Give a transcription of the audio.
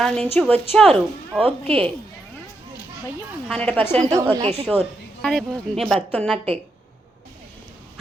నుంచి వచ్చారు. Okay, 100% okay, sure. మీ భక్తి ఉన్నట్టే.